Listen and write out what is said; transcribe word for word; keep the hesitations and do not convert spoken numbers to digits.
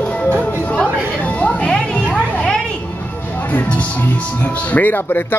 Eric, Eric. Good to see you, Snips. Mira, pero esta.